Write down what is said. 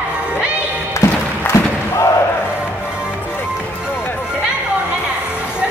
背番号7。